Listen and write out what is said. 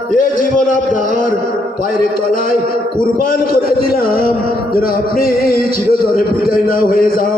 এ জীবন আপনার পায়ের তলায় কুরবান করে দিলাম, যেন আপনি চিরতরে বিদায় না হয়ে যান।